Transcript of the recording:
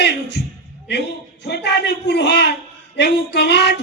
ગયેલું છે. એવું છોટાઉદેપુર હોય, એવું કવાંટ.